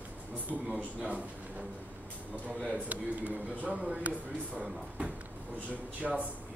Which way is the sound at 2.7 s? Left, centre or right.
Right.